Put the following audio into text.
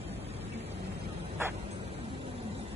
(no speech)